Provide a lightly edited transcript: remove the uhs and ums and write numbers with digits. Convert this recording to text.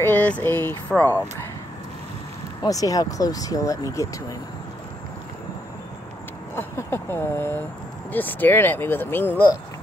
Is a frog. I want to see how close he'll let me get to him. Oh, just staring at me with a mean look.